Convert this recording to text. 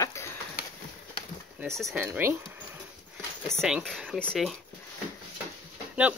This is Henry. I think. Let me see. Nope,